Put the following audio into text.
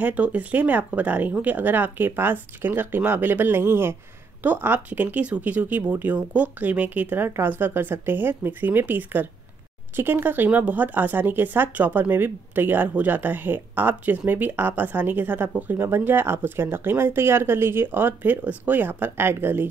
है। तो इसलिए मैं आपको बता रही हूँ कि अगर आपके पास चिकन का कीमा अवेलेबल नहीं है तो आप चिकन की सूखी सूखी बोटियों को कीमे की तरह ट्रांसफ़र कर सकते हैं मिक्सी में पीस कर। चिकन का कीमा बहुत आसानी के साथ चॉपर में भी तैयार हो जाता है। आप जिसमें भी आप आसानी के साथ आपको कीमा बन जाए आप उसके अंदर कीमा तैयार कर लीजिए और फिर उसको यहाँ पर ऐड कर लीजिए।